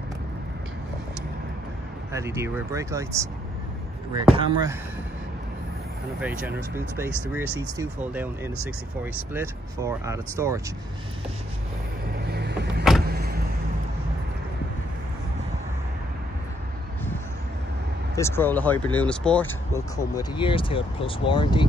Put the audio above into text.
LED rear brake lights, rear camera, and a very generous boot space. The rear seats do fold down in a 60-40 split for added storage. This Corolla Hybrid Luna Sport will come with a year's Toyota Plus warranty.